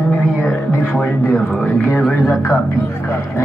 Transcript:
Before the devil. He gave her a copy.